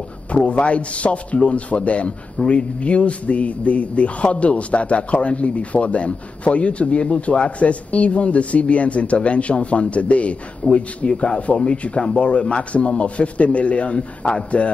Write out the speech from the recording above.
Provide soft loans for them, reduce the hurdles that are currently before them, for you to be able to access even the CBN's intervention fund today, from which you can borrow a maximum of 50 million at